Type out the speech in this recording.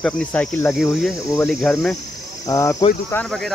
अपनी साइकिल लगी हुई है वो वाली घर में। कोई दुकान वगैरह।